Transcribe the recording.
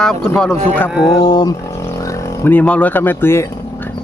บ คุณพ่อลมสุขครับผม วันนี้มารวยกับแม่ตุ้ย